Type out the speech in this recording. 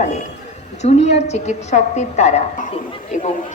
Junior চিকিৎসকদের দ্বারা এবং।